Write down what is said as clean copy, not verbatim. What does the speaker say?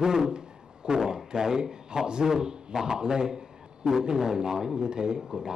Hương của cái họ Dương và họ Lê. Những cái lời nói như thế của Đào.